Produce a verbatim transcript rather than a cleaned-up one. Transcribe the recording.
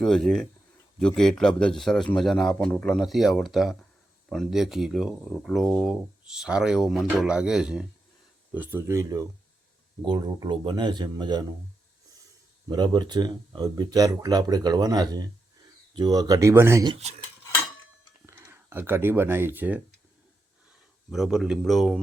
છે. જો કે એટલા બધા સરસ મજાના આપણને રોટલા નથી આવડતા, પણ દેખી લો, રોટલો સારો એવો મન તો લાગે છે. દોસ્તો, જોઈ લો, ગોળ રોટલો બને છે મજાનો, બરાબર છે. હવે બે ચાર રોટલા આપણે ઘડવાના છે. જો આ કઢી બનાવી છે, આ કઢી બનાવી છે, બરાબર. લીમડો.